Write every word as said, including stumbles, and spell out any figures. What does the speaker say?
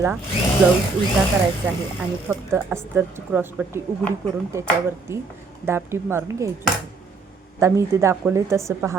Blouse उलटा करायचा आहे आणि फक्त अस्तरची क्रॉसपट्टी उघडी करून त्याच्यावरती दाबटीप मारून घ्यायची आहे. आता मी इथे दाखवले तसं पहा.